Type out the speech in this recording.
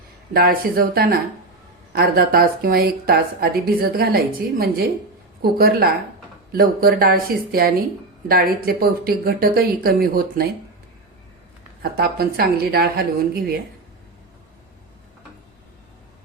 डाळ शिजवताना अर्धा तास किंवा 1 तास आधी भिजत घालायची, म्हणजे कुकरला लवकर डाळ शिजते आणि डाळीतले पौष्टिक घटकही कमी होत नाहीत. आता आपण चांगली डाळ हलवून घेऊया.